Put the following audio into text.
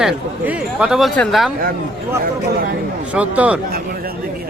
কত বলছেন দাম? 70।